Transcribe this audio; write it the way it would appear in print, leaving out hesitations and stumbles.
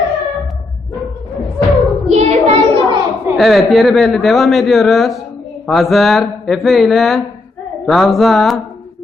Yeri belli mi Efe? Evet, yeri belli. Devam ediyoruz. Hazır. Efe ile Ravza.